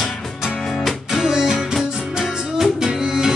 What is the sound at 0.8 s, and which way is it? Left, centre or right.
Music, centre.